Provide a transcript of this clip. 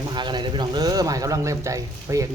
มาหากันได้เด้อพี่น้องเด้อ มาให้กำลังแรงใจพระเอก